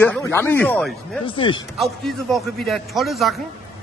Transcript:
Hallo, ich Janni, grüße euch. Ne? Grüß dich. Auch diese Woche wieder tolle Sachen.